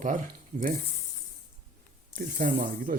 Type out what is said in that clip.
Ve bir fermuar gibi.